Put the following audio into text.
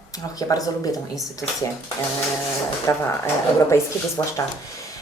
Och, ja bardzo lubię tę instytucję prawa europejskiego, zwłaszcza